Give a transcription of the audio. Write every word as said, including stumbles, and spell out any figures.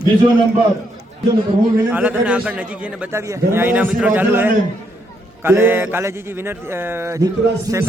બીજો નંબર બીજો નંબર હું વિનંતી કરીશ હાલો, તમને આગળ નજીક જઈને બતાવીએ. અહીંયા ઇનામ વિતરણ ચાલુ છે. કાલે કાલે જે વિનર. મિત્રસિંહ.